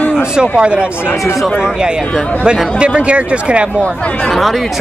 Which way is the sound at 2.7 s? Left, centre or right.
Right.